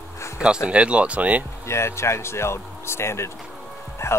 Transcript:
Custom headlights on here. Yeah, changed the old standard.